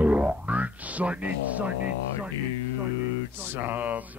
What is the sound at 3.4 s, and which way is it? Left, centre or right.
Speech, right.